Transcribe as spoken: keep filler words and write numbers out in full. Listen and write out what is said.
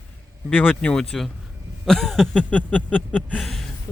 Біготню цю.